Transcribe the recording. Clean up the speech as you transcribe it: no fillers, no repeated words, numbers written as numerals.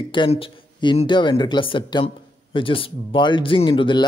Thickened interventricular septum which is bulging into the